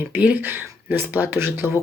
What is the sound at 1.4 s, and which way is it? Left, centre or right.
Speech, right.